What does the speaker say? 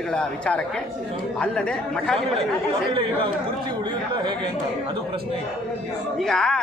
ವಿಚಾರಕ್ಕೆ ಅಲ್ಲದೆ ಮಠಾಧಿಪತಿಗಳು ಈಗ ಕುರ್ಚಿ ಉಳಿಯುತ್ತಾ ಹೇಗೆ ಅಂತ ಅದು ಪ್ರಶ್ನೆ. ಈಗ.